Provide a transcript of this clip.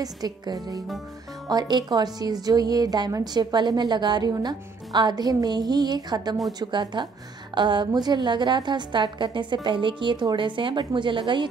Stick कर रही हूँ। और एक और चीज़, जो ये डायमंड शेप वाले मैं लगा रही हूँ ना, आधे में ही ये ख़त्म हो चुका था। मुझे लग रहा था स्टार्ट करने से पहले कि ये थोड़े से हैं, बट मुझे लगा ये।